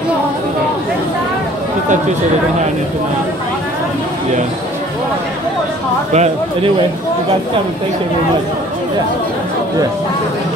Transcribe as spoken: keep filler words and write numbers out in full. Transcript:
Just that so they don't have anything. Yeah. But anyway, you guys come and thank you very much. Yeah. Yeah.